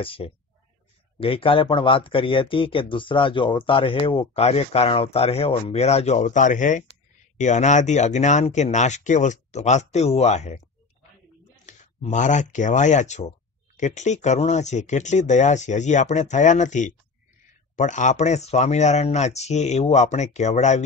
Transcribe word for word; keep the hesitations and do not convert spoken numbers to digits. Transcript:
છે. ગઈકાલે પણ વાત કરી હતી કે दूसरा जो अवतार है वो कार्य कारण अवतार है और मेरा जो अवतार है ये अनादि अज्ञान के नाश के વાસ્તે हुआ है. મારા કહેવાયા છો. કેટલી કરુણા છે, કેટલી દયા છે. હજી આપણે થયા નથી, પણ આપણે સ્વામિનારાયણના છીએ એવું આપણે કહેવડાવી.